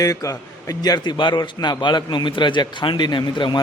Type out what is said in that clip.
એક 11થી 12 વર્ષના બાળકનો મિત્ર જે ખાંડીને મિત્ર.